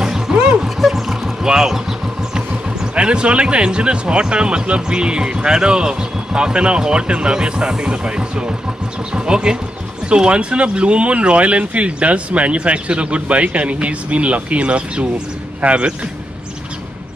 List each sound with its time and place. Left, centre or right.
0.0 s music: centre
0.7 s a sound: centre
1.4 s vehicle: centre
2.3 s speech: right